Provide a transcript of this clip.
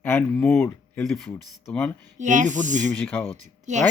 And more healthy foods. তোমার healthy food বেশি বেশি খাওয়া উচিত। Yes.